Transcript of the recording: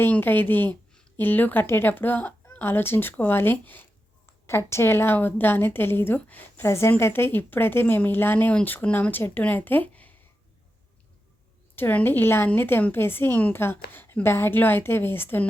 ఇంకా ఇది ఇల్లు కట్టేటప్పుడు ఆలోచించుకోవాలి, కట్ చేయాలా వద్దా అని తెలియదు. ప్రజెంట్ అయితే ఇప్పుడైతే మేము ఇలానే ఉంచుకున్నాము చెట్టునైతే. చూడండి, ఇలా అన్నీ తెంపేసి ఇంకా బ్యాగ్లో అయితే వేస్తున్నాం.